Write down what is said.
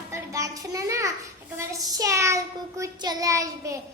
তোর গান শুনে না একেবারে শিয়াল কুকুর চলে আসবে।